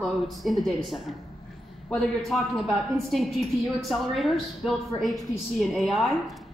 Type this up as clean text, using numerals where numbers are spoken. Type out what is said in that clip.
Workloads in the data center. Whether you're talking about Instinct GPU accelerators built for HPC and AI,